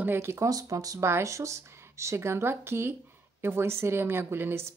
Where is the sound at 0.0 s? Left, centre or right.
Right.